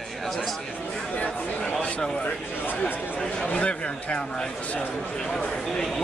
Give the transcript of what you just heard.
As I see it. So you live here in town, right? So.